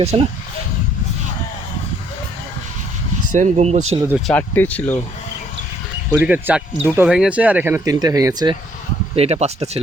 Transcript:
আছে না, সেম গম্বুজ ছিল, চারটেই ছিল। ওইদিকে দুটো ভেঙেছে আর এখানে তিনটে ভেঙেছে, এটা পাঁচটা ছিল।